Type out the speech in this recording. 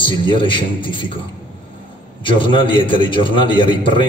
Consigliere scientifico. Giornali e telegiornali riprendono.